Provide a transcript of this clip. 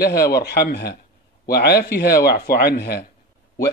لها وارحمها وعافها واعف عنها.